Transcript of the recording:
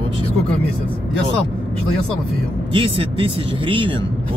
Вообще. Сколько в месяц? Я сам офигел. 10 тысяч гривен.